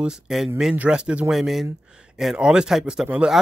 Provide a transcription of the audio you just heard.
and men dressed as women and all this type of stuff. Now, look,